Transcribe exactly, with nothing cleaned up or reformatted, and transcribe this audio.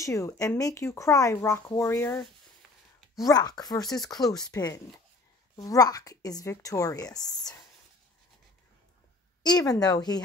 You and make you cry, Rock Warrior. Rock versus Clothespin. Rock is victorious. Even though he